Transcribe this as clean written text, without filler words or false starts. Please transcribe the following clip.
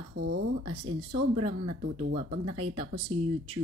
Ako, as in, sobrang natutuwa pag nakita ko sa YouTube.